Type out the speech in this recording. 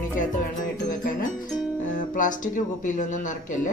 ക്കകത്ത് വേണം ഇട്ട് വെക്കാൻ. പ്ലാസ്റ്റിക് കുപ്പിയിലൊന്നും നിറയ്ക്കല്ലേ.